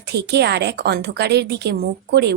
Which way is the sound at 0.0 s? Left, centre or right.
Right.